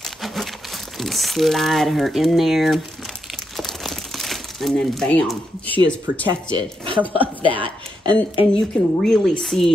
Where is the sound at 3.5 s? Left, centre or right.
Centre.